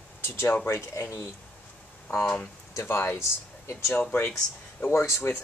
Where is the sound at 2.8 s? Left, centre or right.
Left.